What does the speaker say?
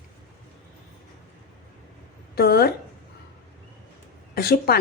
तर असे.